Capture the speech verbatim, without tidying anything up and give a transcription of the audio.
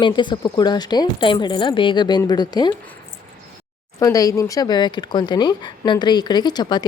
ಮೆಂತ್ಯ ಸೊಪ್ಪು ಕೂಡ ಅಷ್ಟೇ ಟೈಮ್ ಹಿಡಲ್ಲ, ಬೇಗ ಬೆಂದುಬಿಡುತ್ತೆ. ಒಂದು ಐದು ನಿಮಿಷ ಬೇಯಕ್ಕೆ ಇಟ್ಕೊತೀನಿ. ನಂತರ ಈ ಕಡೆಗೆ ಚಪಾತಿ.